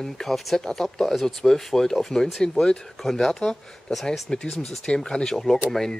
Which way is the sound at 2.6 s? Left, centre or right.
Left.